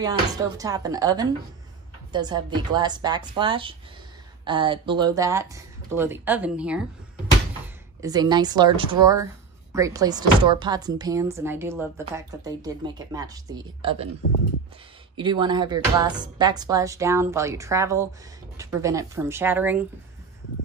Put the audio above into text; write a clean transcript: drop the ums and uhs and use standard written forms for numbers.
On stovetop and oven. It does have the glass backsplash. Below that, below the oven here, is a nice large drawer. Great place to store pots and pans, and I do love the fact that they did make it match the oven. You do want to have your glass backsplash down while you travel to prevent it from shattering.